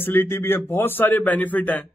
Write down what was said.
Facility भी है, बहुत सारे बेनिफिट हैं।